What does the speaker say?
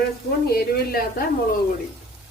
Spoon എരിവില്ലാത്ത മുളക് പൊടി.